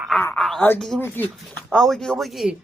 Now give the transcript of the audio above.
Iki iki. Ah, iki apa iki?